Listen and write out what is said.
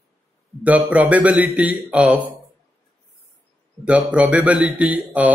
The probability of